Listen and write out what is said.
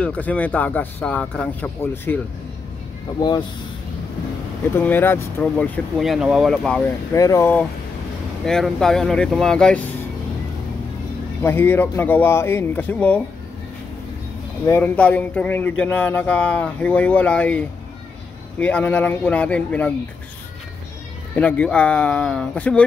Kasi may tagas sa crankshaft oil seal. Tapos itong Mirage, troubleshoot po niya, nawawala power. Pero meron tayo ano rito mga guys, mahirap na gawain kasi po meron tayong tornilyo dyan na nakahiwa-hiwalay. I-ano na lang po natin, kasi po.